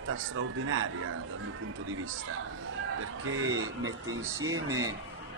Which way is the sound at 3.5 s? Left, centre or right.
Centre.